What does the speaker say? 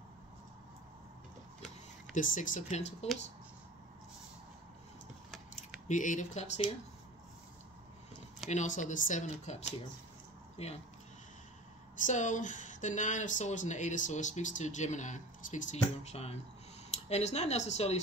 The Six of Pentacles. The Eight of Cups here. And also the Seven of Cups here. Yeah. So the Nine of Swords and the Eight of Swords speaks to Gemini, speaks to your sign. And it's not necessarily